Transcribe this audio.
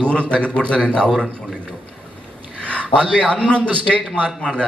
ದೂರಲ್ಲಿ ತೆಗೆದ್ಬಿಡ್ತಾನೆ ಅಂತ ಅವ್ರು ಅಂದ್ಕೊಂಡಿದ್ರು. ಅಲ್ಲಿ 11 ಸ್ಟೇಟ್ ಮಾರ್ಕ್ ಮಾಡಿದೆ.